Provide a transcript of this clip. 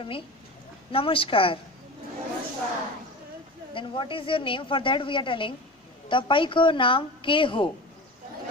Me. Namaskar. Then what is your name? For that we are telling, Tapaiko naam ke ho?